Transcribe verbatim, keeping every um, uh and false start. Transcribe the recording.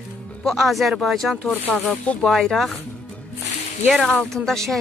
Bu Azərbaycan torpağı, bu bayraq yer altında şəhid.